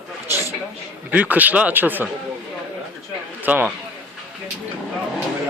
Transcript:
Büyük Kışla açılsın. Tamam.